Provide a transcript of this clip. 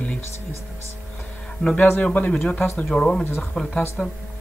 Delete سي، ایستل سي. نو بیا زه یو بله ویډیو تاسو ته جوړوم چې زه خپل تاسو ته.